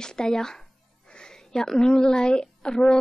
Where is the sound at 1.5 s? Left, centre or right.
Left.